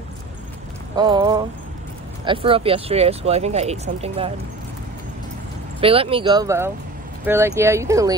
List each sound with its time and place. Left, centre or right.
0.9 s speech: centre
5.8 s speech: centre